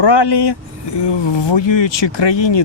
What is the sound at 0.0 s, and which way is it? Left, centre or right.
Speech, left.